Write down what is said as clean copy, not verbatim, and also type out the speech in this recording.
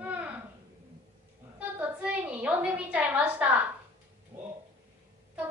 ちょっとついに呼んでみちゃいました。